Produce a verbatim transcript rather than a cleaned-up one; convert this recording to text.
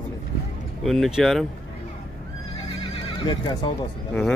O'n uch yarim. Qilayotgan savdosi. Aha.